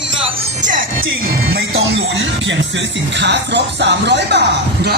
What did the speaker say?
แจกจริง ไม่ต้องลุ้น เพียงซื้อสินค้าครบ 300 บาทรับ